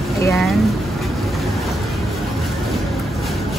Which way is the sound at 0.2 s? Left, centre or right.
Centre.